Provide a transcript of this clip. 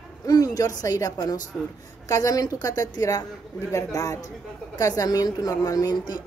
Un mindjor saída pa nos tudu. Kasamentu ka ta tira liberdadi. Kasamentu normalmenti.